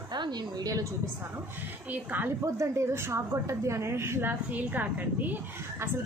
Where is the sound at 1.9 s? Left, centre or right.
Right.